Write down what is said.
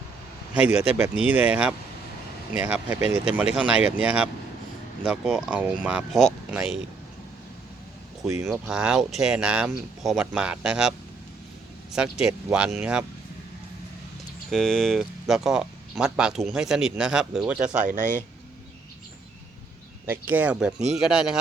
ให้เหลือแต่แบบนี้เลยครับ เนี่ยครับให้เป็นเหลือแต่เมล็ดข้างในแบบนี้ครับ แล้วก็เอามาเพาะใน ขุยมะพร้าวแช่น้ำพอหมาดๆนะครับ สัก 7 วันครับ คือแล้วก็มัดปากถุงให้สนิทนะครับ หรือว่าจะใส่ใน แก้วแบบนี้ก็ได้นะครับ